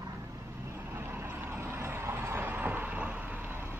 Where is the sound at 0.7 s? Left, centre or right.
Right.